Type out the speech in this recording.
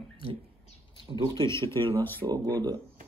2014 года.